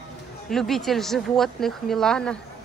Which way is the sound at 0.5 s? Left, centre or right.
Centre.